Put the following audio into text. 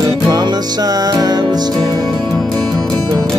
A promise I would stand.